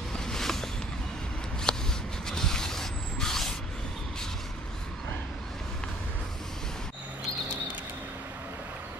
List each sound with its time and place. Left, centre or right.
0.2 s a sound: centre
1.7 s shuffling cards: centre
2.2 s vehicle: centre